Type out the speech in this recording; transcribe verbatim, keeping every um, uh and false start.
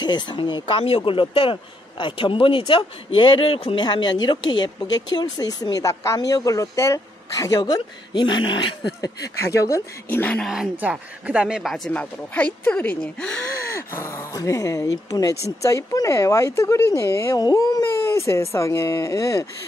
세상에 까미오 글로텔, 아, 견본이죠. 얘를 구매하면 이렇게 예쁘게 키울 수 있습니다. 까미오 글로텔 가격은 이만 원. 가격은 이만 원. 자, 그 다음에 마지막으로 화이트 그린이. 아, 네, 이쁘네. 진짜 이쁘네. 화이트 그린이. 오메 세상에. 예.